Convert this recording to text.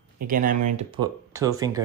Again, I'm going to put two finger